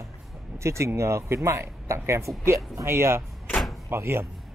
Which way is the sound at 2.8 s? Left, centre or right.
Right.